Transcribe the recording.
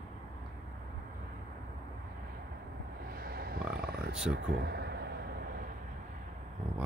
Wow, that's so cool. Oh, wow.